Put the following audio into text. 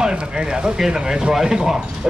两个尔，阁加两个出来，你看。